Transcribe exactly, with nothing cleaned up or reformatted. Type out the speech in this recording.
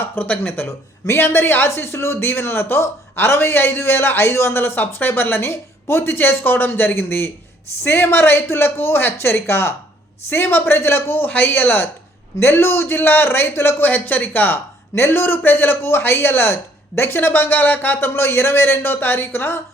కృతజ్ఞతలు. మీ అందరి ఆశీస్సులు, దీవెనలతో అరవై ఐదు వేల ఐదు వందల సబ్స్క్రైబర్లని పూర్తి చేసుకోవడం జరిగింది. సీమ రైతులకు హెచ్చరిక, సీమ ప్రజలకు హై అలర్ట్, నెల్లూరు జిల్లా రైతులకు హెచ్చరిక, నెల్లూరు ప్రజలకు హై అలర్ట్. దక్షిణ బంగాళాఖాతంలో ఇరవై రెండో తారీఖున.